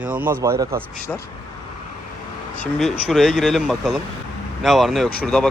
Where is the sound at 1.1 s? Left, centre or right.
Centre.